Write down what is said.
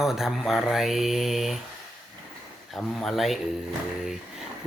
ทำอะไร ทำอะไรเอ่ย